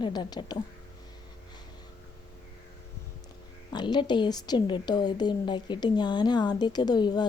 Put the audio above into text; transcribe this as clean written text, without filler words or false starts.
ഇടട്ടെ കേട്ടോ. നല്ല ടേസ്റ്റ് ഉണ്ട് കേട്ടോ ഇത് ഉണ്ടാക്കിയിട്ട്. ഞാൻ ആദ്യമൊക്കെ ഇത്.